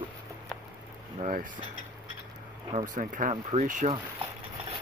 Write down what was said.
Nice. 100% cotton pre-show.